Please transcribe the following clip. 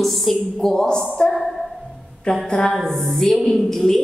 Você gosta para trazer o inglês.